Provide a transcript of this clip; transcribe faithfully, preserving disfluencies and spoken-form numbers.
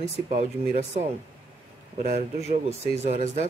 Municipal de Mirassol. Horário do jogo, seis horas da